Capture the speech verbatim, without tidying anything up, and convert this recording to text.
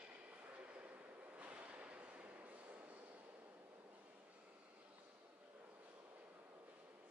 (no speech)